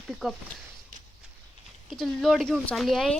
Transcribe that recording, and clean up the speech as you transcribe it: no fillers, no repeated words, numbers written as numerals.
Pickup किती load घेऊन चालली आहे.